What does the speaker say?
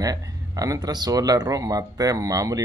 ಆನಂತರ ಸೋಲರು ಮತ್ತು ಮಾಮೂಲಿ.